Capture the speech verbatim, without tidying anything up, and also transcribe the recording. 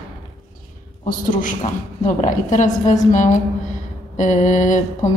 Ostróżka. Dobra, i teraz wezmę yy,